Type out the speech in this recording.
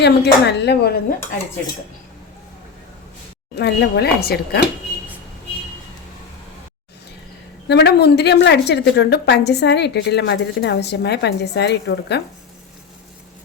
നമുക്ക് നല്ലപോലെ ഒന്ന് അടിച്ചെടുക്കാം. നല്ലപോലെ അടിച്ചെടുക്കാം. നമ്മുടെ മുന്തിരി നമ്മൾ അടിച്ചെടുത്തിട്ടുണ്ട്. പഞ്ചസാര ഇട്ടിട്ടില്ല. മധുരത്തിന് ആവശ്യമായ പഞ്ചസാര ഇട്ട് കൊടുക്കാം.